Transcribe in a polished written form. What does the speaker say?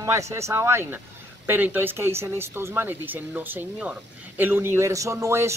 Es esa vaina? Pero entonces, ¿qué dicen estos manes? Dicen, no señor, el universo no es